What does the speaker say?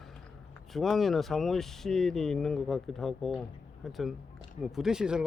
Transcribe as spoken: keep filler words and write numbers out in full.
중앙에는 사무실이 있는 것 같기도 하고, 하여튼 뭐 부대시설.